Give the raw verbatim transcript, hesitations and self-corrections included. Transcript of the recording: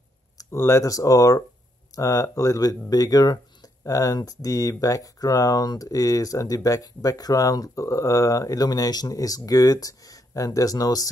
Letters are uh, a little bit bigger, and the background is and the back background uh, illumination is good, and there's no